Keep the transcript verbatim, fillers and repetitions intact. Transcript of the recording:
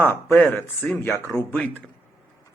Перед цим, як робити.